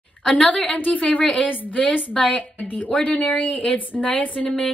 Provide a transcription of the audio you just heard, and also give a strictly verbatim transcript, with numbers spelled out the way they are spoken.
Another empty favorite is this by The Ordinary. It's niacinamide.